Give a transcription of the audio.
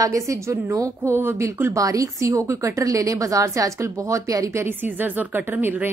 आगे से जो नोक हो वो बिल्कुल बारीक सी हो। कोई कटर ले लें बाजार से, आजकल बहुत प्यारी प्यारी सीजर्स और कटर मिल रहे हैं।